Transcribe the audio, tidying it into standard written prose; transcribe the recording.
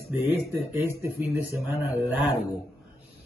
De este fin de semana largo.